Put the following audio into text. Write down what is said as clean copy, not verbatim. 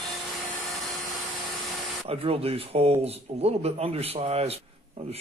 I drilled these holes a little bit undersized. I'll just